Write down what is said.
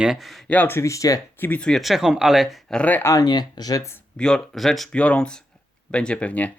Ja oczywiście kibicuję Czechom, ale realnie rzecz biorąc będzie pewnie